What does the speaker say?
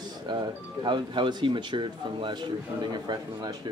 How has he matured from last year, from being a freshman last year?